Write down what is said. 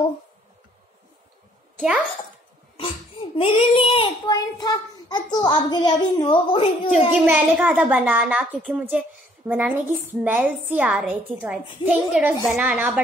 क्या? मेरे लिए एक पॉइंट था, तो आपके लिए अभी नो पॉइंट। क्योंकि मैंने कहा था बनाना, क्योंकि मुझे बनाने की स्मेल सी आ रही थी, तो I think it was banana, but.